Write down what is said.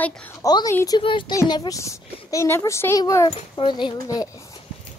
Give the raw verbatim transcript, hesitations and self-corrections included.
Like all the YouTubers, they never, they never say where where they live.